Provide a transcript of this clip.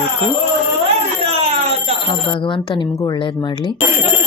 ಆ ಭಗವಂತ ನಿಮಗೂ ಒಳ್ಳೇದು ಮಾಡಲಿ.